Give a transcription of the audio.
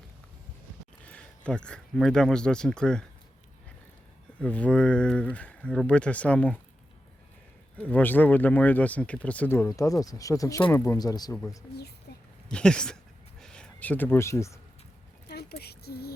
Так, ми йдемо з доцінькою робити саму важливу для моєї доціньки процедуру. Та, доця? Що ми будемо зараз робити? Їсти. Їсти. Що ти будеш їсти? Там почти.